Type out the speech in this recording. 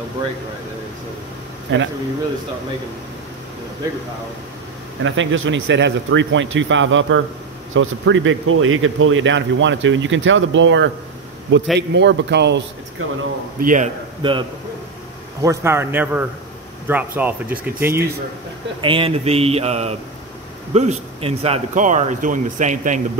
Break right there. So especially when you really start making, you know, bigger power. And I think this one he said has a 3.25 upper, so it's a pretty big pulley. He could pulley it down if he wanted to. And you can tell the blower will take more because it's coming on. Yeah, the horsepower never drops off. It just continues. And the boost inside the car is doing the same thing. The